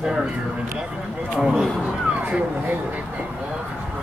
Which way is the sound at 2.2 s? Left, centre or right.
Right.